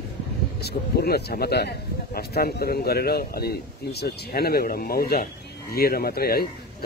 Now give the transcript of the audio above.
यसको पूर्ण क्षमता हस्तान्तरण गरेर अनि 396वटा मौजा लिएर मात्रै है।